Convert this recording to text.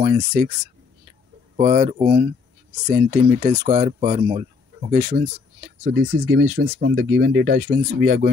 per ohm centimeter square per mole. Okay students, so this is given students. From the given data students, we are going